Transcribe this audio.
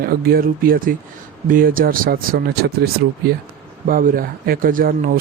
11 રૂપિયાથી 2736 રૂપિયા. બાબરા 1900.